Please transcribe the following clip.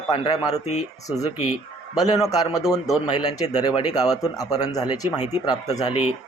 पांढऱ्या Maruti Suzuki Baleno कारमधून दोन महिलांचे दरेवाडी गावातून अपहरण झाल्याची माहिती प्राप्त झाली.